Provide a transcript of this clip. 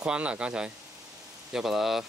宽了，刚才要把它。